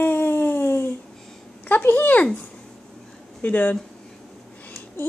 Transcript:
Clap your hands. Hey, Dad.